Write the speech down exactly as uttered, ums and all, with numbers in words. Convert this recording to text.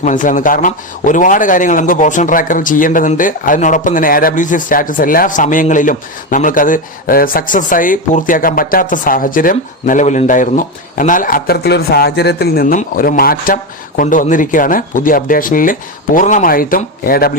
മനസ്സിലാകുന്നത്. കാരണം ഒരുപാട് കാര്യങ്ങൾ നമുക്ക് പോഷൻ ട്രാക്കറിൽ ചെയ്യേണ്ടതുണ്ട്. അതിനോടൊപ്പം തന്നെ A W C status എല്ലാ സമയങ്ങളിലും നമ്മൾക്കത് സക്സസ് ആയി പൂർത്തിയാക്കാൻ പറ്റാത്ത സാഹചര്യം നിലവിലുണ്ടായിരുന്നു. എന്നാൽ അത്തരത്തിലൊരു സാഹചര്യത്തിൽ നിന്നും ഒരു മാറ്റം കൊണ്ടുവന്നിരിക്കുകയാണ്. പുതിയ അപ്ഡേഷനിൽ പൂർണ്ണമായിട്ടും എ ഡബ്ല്യു.